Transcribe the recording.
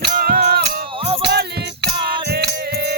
বলি তারে।